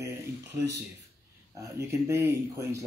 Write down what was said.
Inclusive. You can be in Queensland.